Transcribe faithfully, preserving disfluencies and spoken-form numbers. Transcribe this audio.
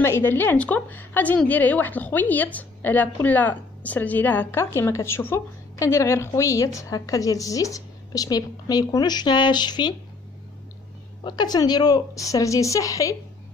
المائدة اللي عندكم. غادي ندير غير واحد الخويط على كل سرديله هكا كما كتشوفوا، كندير غير خويط هكا ديال الزيت باش ما يكونوش ناشفين. وكتنديروا السردين صحي.